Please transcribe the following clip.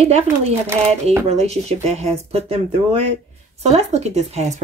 They definitely have had a relationship that has put them through it. So let's look at this past